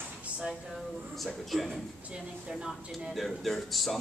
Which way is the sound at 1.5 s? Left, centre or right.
Centre.